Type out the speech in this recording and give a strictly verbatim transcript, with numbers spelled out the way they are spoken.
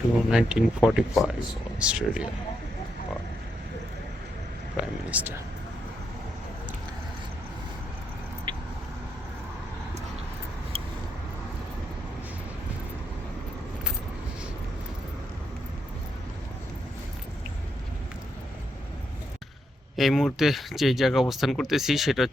Nineteen forty five Australia Prime Minister. এই মুহূর্তে যে জায়গা অবস্থান করতেছি সেটা।